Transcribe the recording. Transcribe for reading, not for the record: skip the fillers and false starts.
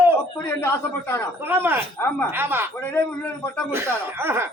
அப்படி என்று ஆசைப்பட்டாராம். ஆமா. ஆமா. ஆமா. உடனே உள்ளே பட்டம் கொடுத்தாராம். ஆஹா.